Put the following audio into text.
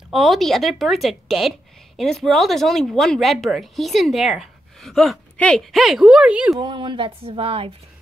All the other birds are dead. In this world, there's only one red bird. He's in there. Hey, who are you? The only one that survived.